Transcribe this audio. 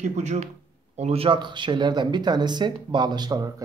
İpucu olacak şeylerden bir tanesi bağlaçlar arkadaşlar.